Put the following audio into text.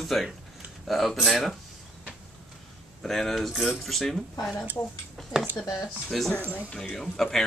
The thing. Banana. Banana is good for semen. Pineapple is the best. Is it? Apparently. There you go. Apparently.